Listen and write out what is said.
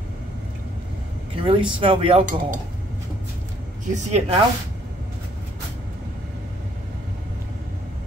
You can really smell the alcohol. Do you see it now?